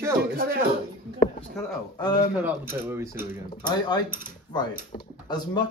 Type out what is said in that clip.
Chill, it's chill. Just cut it out. Cut out the bit where we say we're going. Right. As much.